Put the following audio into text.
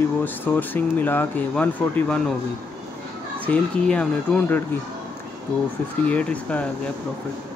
वो सोर्सिंग मिला के 141 हो गई। सेल की है हमने 200 की, तो 58 इसका आ गया प्रॉफिट।